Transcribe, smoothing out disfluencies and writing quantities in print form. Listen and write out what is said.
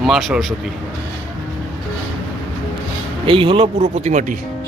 মা সরস্বতী। এই হলো পুরো প্রতিমাটি।